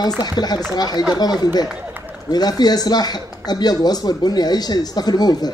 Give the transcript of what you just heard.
انصح كل أحد صراحة يجربها في البيت، وإذا فيها سلاح أبيض واسود بني اي شيء استخدموه.